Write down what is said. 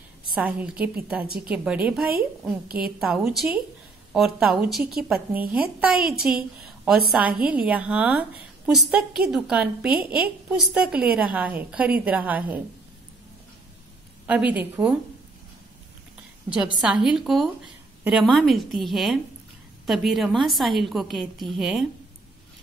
साहिल के पिताजी के बड़े भाई उनके ताऊ जी और ताऊ जी की पत्नी है ताई जी। और साहिल यहाँ पुस्तक की दुकान पे एक पुस्तक ले रहा है, खरीद रहा है। अभी देखो, जब साहिल को रमा मिलती है तभी रमा साहिल को कहती है।